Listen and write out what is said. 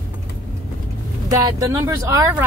That the numbers are